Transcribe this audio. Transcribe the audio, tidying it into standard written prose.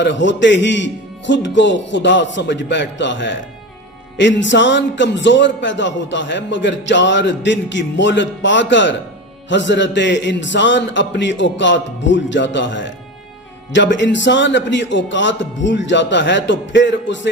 होते ही खुद को खुदा समझ बैठता है। इंसान कमजोर पैदा होता है, मगर 4 दिन की मोहलत पाकर हजरत इंसान अपनी औकात भूल जाता है। जब इंसान अपनी औकात भूल जाता है तो फिर उसे।